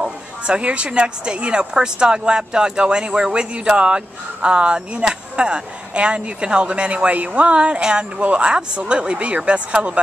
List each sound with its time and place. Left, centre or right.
0.0 s a woman's voice: right